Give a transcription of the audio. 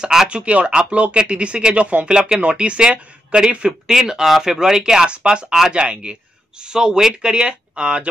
आ चुकी है और आप लोगों के टीडीसी के जो form fill up के नोटिस है करीब 15 फरवरी के आसपास आ जाएंगे। सो वेट करिए। जब।